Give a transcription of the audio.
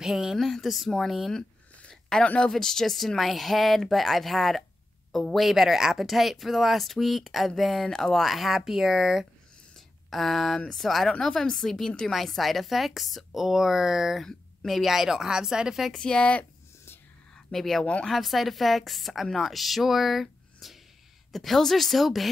pain this morning. I don't know if it's just in my head, but I've had a way better appetite for the last week. I've been a lot happier. So I don't know if I'm sleeping through my side effects or maybe I don't have side effects yet. Maybe I won't have side effects. I'm not sure. The pills are so big.